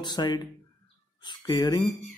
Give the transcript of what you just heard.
Side squaring.